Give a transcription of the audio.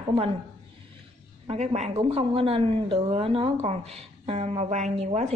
Của mình. Mà các bạn cũng không có nên lựa nó còn màu vàng nhiều quá. Thì.